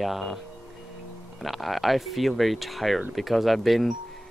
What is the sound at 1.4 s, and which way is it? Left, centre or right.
Speech, centre.